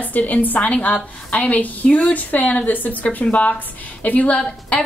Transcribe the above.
In signing up. I am a huge fan of this subscription box. If you love